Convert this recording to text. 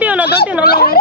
দিও না, দৌড় দিও না।